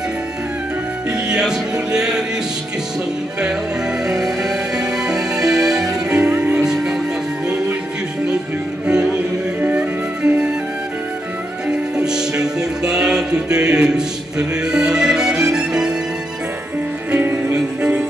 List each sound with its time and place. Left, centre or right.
1.3 s music: centre
4.1 s music: centre
8.8 s music: centre
12.0 s music: centre
17.1 s music: centre